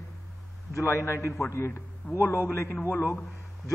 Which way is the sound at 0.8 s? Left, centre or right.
Left.